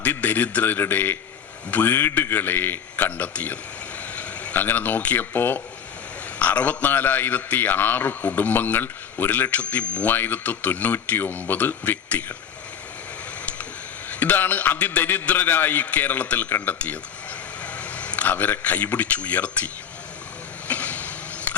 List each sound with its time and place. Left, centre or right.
0.0 s a man's voice: left
4.1 s vehicle: left
4.6 s a man's voice: left
14.1 s a man's voice: left
20.7 s a sound: left